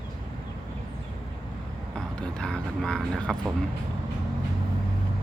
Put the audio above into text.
ออกเดินทางกันมานะครับผม